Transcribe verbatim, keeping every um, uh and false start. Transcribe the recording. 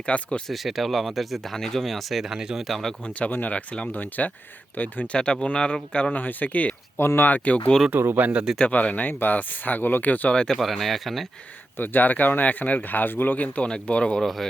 কাজ করছি সেটা হলো আমাদের যে ধানি জমি আছে, এই ধানি জমিতে আমরা ধইঞ্চা বুনে রাখছিলাম, ধইঞ্চা। তো এই ধুঞ্চাটা বোনার কারণে হয়েছে কি, অন্য আর কেউ গরু টরু বান্ধা দিতে পারে নাই বা ছাগলও কেউ চড়াইতে পারে নাই এখানে। তো যার কারণে এখানের ঘাসগুলো কিন্তু অনেক বড় বড় হয়ে।